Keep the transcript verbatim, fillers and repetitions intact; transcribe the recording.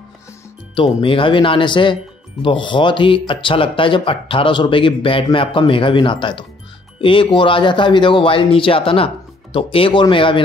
तो mega win आने से बहुत ही अच्छा लगता है जब अट्ठारह सौ रुपये की बैट में आपका मेगा विन आता है। तो एक और आ जाता है, अभी देखो वाइल्ड नीचे आता ना तो एक और मेगा विन।